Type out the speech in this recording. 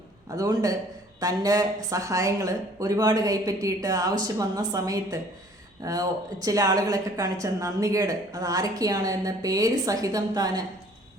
അതുകൊണ്ട് തന്റെ സഹായങ്ങൾ ഒരുപാട് കൈപ്പറ്റിയിട്ട് ആവശ്യം വന്ന സമയത്ത് ചില ആളുകളൊക്കെ കാണിച്ച നന്ദികേട് അതാരൊക്കെയാണ് എന്ന് പേര് സഹിതം താൻ.